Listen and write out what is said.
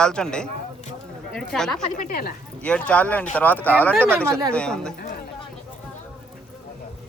కాల్చండి. 7 చాలా, 10 పెట్టేయాలా? 7 చాలులేండి, తర్వాత కావాలంటే మళ్ళీ చెప్తా, ఏముంది.